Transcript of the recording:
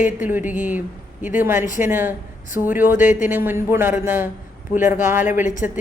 ഉരുകി. ഇത് മനുഷ്യന് സൂര്യോദയത്തിന് മുൻപുണർന്ന് പുലർകാല വെളിച്ചത്തിൽ.